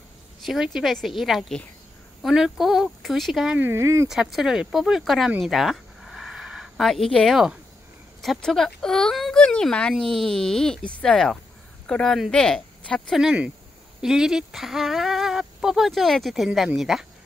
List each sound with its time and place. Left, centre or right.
0.5 s speech: centre
3.7 s speech: right
4.1 s speech: centre
5.4 s a sound: centre
8.2 s speech: centre
14.0 s speech: centre